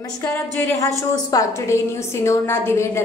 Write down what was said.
નમસ્કાર, આપ જોઈ રહ્યા છો spark today news. સિનોરના દિવેર.